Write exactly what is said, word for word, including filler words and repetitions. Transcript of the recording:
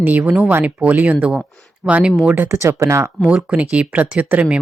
నీవును వాని పోలియుందువు. వాని మూఢత చొప్పున మూర్ఖునికి ప్రత్యుత్తరమిమ్ము.